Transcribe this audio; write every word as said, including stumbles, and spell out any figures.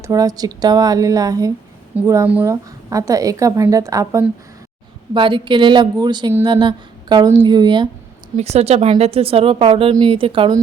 थोडा चिकटावा आलेला आहे गुळामुळं. आता एका भांड्यात आपण बारीक केलेला गूळ शेंगदाणा काढून घेऊया. मिक्सरच्या भांड्यातील सर्व पावडर मी इथे काढून.